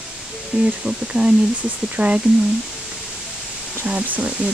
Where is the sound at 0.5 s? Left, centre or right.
Right.